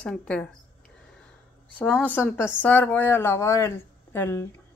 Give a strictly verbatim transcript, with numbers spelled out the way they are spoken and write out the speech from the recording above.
Enteras. So vamos a empezar, voy a lavar el, el.